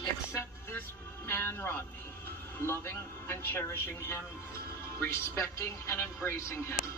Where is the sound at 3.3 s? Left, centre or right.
Left.